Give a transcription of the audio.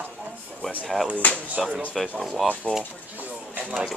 Wes Hatley stuffing his face with a waffle.